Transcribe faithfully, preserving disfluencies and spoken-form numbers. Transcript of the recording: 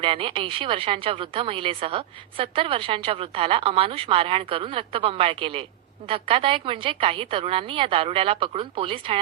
दारुड्याने ऐंशी वर्षांच्या वृद्ध महिलेसह सत्तर वर्षांच्या वृद्धाला अमानुष मारहाण करून रक्तबंबाळ केले. धक्कादायक म्हणजे काही तरुणांनी या दारुड्याला पकडून पोलीस ठाण्यात.